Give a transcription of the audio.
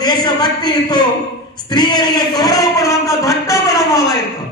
ದೇಶಭಕ್ತಿ ಇತ್ತು, ಸ್ತ್ರೀಯರಿಗೆ ಗೌರವ ಕೊಡುವಂತ ದೊಡ್ಡ ಮನೋಭಾವ ಇತ್ತು.